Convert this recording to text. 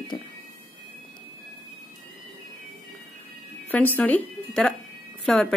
Friends ನೋಡಿ, ಈ ತರ ಫ್ಲವರ್.